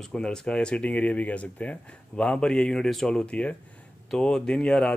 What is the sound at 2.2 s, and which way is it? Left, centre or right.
Speech, centre.